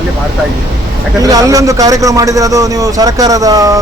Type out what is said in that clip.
ಮಾಡ್ತಾ ಇದ್ದೀವಿ. ಈಗ ಅಲ್ಲೊಂದು ಕಾರ್ಯಕ್ರಮ ಮಾಡಿದರೆ ಅದು ನೀವು ಸರ್ಕಾರದ.